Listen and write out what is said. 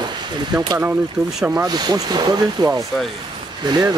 Ele tem um canal no YouTube chamado Construtor Virtual. Isso aí. Beleza?